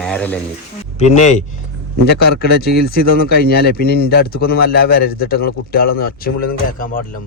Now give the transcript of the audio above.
നേരല്ലേ. പിന്നെ എന്റെ കർക്കിടക ചികിത്സ ഇതൊന്നും കഴിഞ്ഞാലേ പിന്നെ എന്റെ അടുത്തേക്കൊന്നും വല്ലാതെ വരരുതിട്ട് നിങ്ങൾ കുട്ടികളൊന്നും ഒച്ചയും പുള്ളിയൊന്നും കേൾക്കാൻ പാടില്ല.